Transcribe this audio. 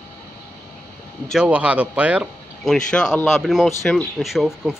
جوا هذا الطير، وإن شاء الله بالموسم نشوفكم.